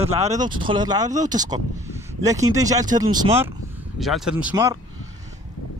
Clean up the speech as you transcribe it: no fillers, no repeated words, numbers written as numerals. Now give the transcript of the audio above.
العارضة وتدخل هذه العارضة وتسقط. لكن إذا جعلت هذا المسمار.